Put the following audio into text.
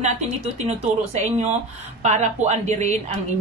Natin ito tinuturo sa inyo para po andirin ang